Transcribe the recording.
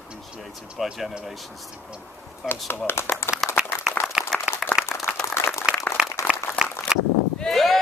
Appreciated by generations to come. Thanks a lot.